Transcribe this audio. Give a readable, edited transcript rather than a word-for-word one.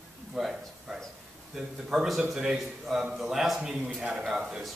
Right. The purpose of today's, the last meeting we had about this